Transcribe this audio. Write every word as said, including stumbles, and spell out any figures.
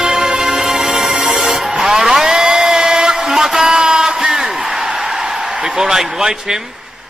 Bharat Mata ki. Before I invite him,